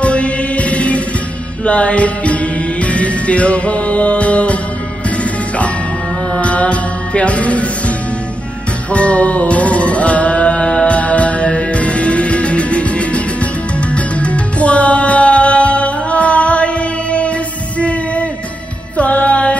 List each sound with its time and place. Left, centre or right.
0.0 s music: left
6.3 s music: left
8.9 s music: left
17.7 s a sound: left
18.9 s music: left